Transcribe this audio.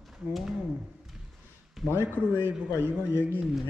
오, microwave가 이거 여기 있네.